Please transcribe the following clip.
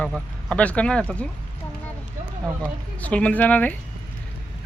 हो का? अभ्यास करणार आहे आता तू? हो का? स्कूलमध्ये जाणार आहे?